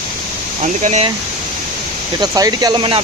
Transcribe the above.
అందుకని ఇటు సైడ్కి వెళ్ళమని.